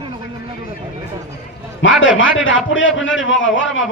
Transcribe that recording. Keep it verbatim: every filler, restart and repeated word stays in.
மாட்டு மாட்டிட்டு அப்படியே பின்னாடி போங்க, ஓரமா.